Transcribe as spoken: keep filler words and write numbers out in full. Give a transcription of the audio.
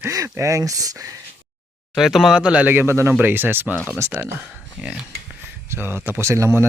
Thanks. So ito mga to, lalagyan pa to ng braces mga kamasta, no? Yan. So tapusin lang muna.